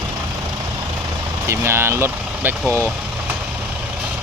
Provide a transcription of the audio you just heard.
ทีมงานรถแบ็คโฮ